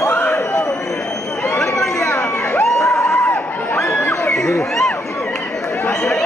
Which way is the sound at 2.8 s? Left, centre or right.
Left.